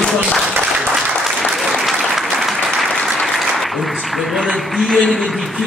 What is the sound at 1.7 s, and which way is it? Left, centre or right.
Applause, centre.